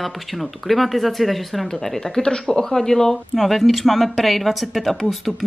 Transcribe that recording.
Puštěnou tu klimatizaci, takže se nám to tady taky trošku ochladilo. No, vevnitř máme prej 25,5 stupňů.